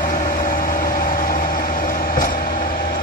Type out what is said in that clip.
(no speech)